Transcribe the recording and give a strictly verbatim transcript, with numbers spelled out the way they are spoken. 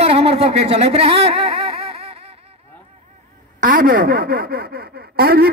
हमर सबके चलैत रहे। आब और भी।